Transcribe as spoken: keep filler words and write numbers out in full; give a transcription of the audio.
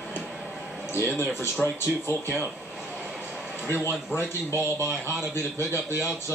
In there for strike two, full count. three one breaking ball by Hottovy to pick up the outside.